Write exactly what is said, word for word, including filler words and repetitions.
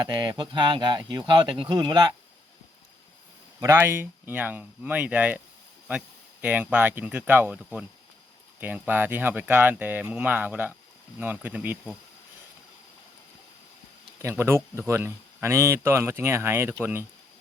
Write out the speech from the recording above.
แต่เพิกห้างกะหิวข้าวแต่กลางคืนหมดละ บ่ได้อหย่างไม่ได้ มาแกงปลากินคือเก่าทุกคน แกงปลาที่เฮาไปก้านแต่มื้อมาพุ่นละนอนคืนทำอิฐพูแกงปลาดุกทุกคนนี่อันนี้ต้นมันจะแง่ไหทุกคนนี่